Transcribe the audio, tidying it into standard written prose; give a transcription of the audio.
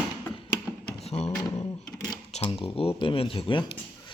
그래서 잠그고 빼면 되고요.